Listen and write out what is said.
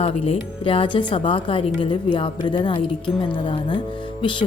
രാവിലെ രാജസഭാകാര്യങ്ങളിൽ വ്യാപൃതനായിരിക്കും എന്നതാണ്.